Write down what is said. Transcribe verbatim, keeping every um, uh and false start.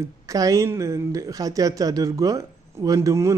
ካይን ኃጢአት አድርጎ ወንድሙን።